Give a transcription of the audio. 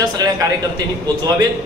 सगळ्या कार्यकर्त्यांनी पोचवावेत.